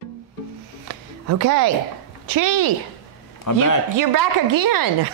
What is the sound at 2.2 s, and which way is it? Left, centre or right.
Speech, right.